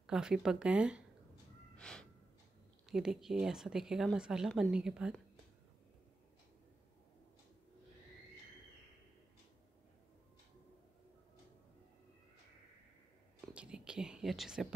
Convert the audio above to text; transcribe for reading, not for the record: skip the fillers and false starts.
काफ़ी पक गए हैं। ये देखिए ऐसा दिखेगा मसाला बनने के बाद। ये देखिए ये अच्छे से।